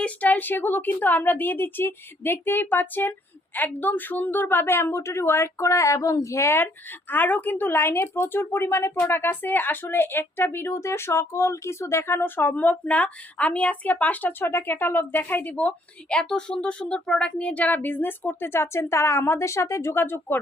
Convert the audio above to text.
Style সেগুলো কিন্তু আমরা দিয়ে দিচ্ছি। দেখতেই পাচ্ছেন একদম সুন্দরভাবে এমব্রয়ডারি ওয়ার্ক করা এবং ঘের। আরও কিন্তু লাইনে প্রচুর পরিমাণে প্রোডাক্ট আছে। আসলে একটা ভিডিওতে সকল কিছু দেখানো সম্ভব না। আমি আজকে 5টা 6টা ক্যাটালগ দেখাই দিব। এত সুন্দর সুন্দর প্রোডাক্ট নিয়ে যারা বিজনেস করতে চাচ্ছেন তারা আমাদের সাথে যোগাযোগ করবেন।